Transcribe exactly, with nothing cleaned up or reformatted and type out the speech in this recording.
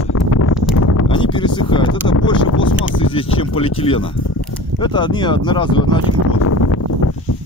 Они пересыхают. Это больше пластмассы здесь, чем полиэтилена. Это одни одноразовые на один год.